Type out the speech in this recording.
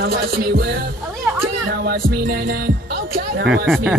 Now watch me whip. Now watch me nay nay. Okay. Now watch me.